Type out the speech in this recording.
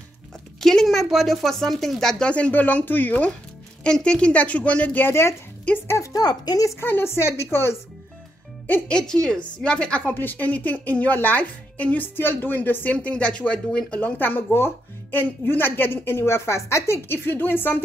Killing my brother for something that doesn't belong to you and thinking that you're gonna get it is effed up. And it's kind of sad because in 8 years, you haven't accomplished anything in your life and you're still doing the same thing that you were doing a long time ago and you're not getting anywhere fast. I think if you're doing something